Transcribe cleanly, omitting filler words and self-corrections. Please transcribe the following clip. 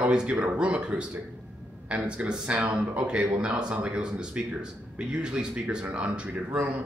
Always give it a room acoustic, and it's going to sound, okay, well now it sounds like I listen to speakers. But usually speakers in an untreated room.